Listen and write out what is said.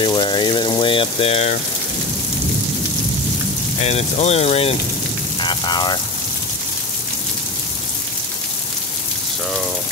Everywhere, even way up there. And it's only been raining half hour. So.